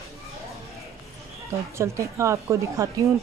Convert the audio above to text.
तो चलते हैं, आपको दिखाती हूँ।